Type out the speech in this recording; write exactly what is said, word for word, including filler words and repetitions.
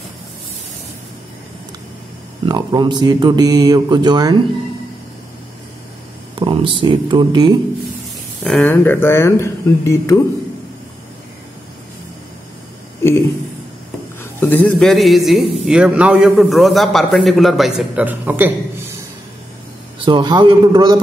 Now from C to D you have to join, from C to D, and at the end D to E. So this is very easy. You have now you have to draw the perpendicular bisector. Okay, so how you have to draw the